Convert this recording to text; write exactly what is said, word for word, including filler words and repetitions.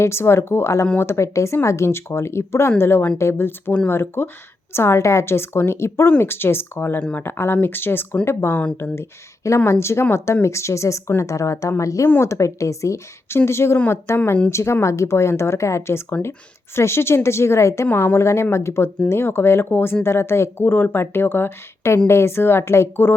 Minutes వరకు అలా మూత పెట్టేసి మగ్గించుకోవాలి. ఇప్పుడు అందులో one table spoon వరకు సాల్ట్ యాడ్ చేసుకొని ఇప్పుడు మిక్స్ చేసుకోవాలన్నమాట. అలా మిక్స్ చేసుకుంటే బాగుంటుంది. ఇలా మంచిగా మొత్తం మిక్స్ చేసేసుకున్న తర్వాత మళ్ళీ మూత పెట్టేసి చింత చిగురు మొత్తం మంచిగా మగ్గిపోయేంత వరకు యాడ్ చేసుకోండి. ఫ్రెష్ చింత చిగురు అయితే మామూలుగానే మగ్గిపోతుంది. ఒకవేళ కోసిన తర్వాత ఎక్కువ రోజులు పట్టి ఒక టెన్ డేస్ అట్లా ఎక్కువ రోజులు.